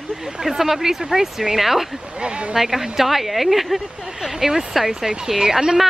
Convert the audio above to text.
Can someone please propose to me now? Like, I'm dying. It was so, so cute. And the man